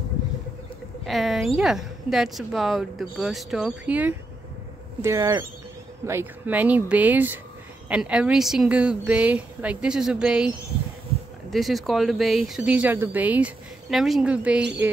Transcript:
And yeah, that's about the bus stop here. There are like many bays, and every single bay, like this is a bay, this is called a bay, so these are the bays, and every single bay